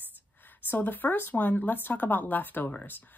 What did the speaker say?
So the first one, let's talk about leftovers.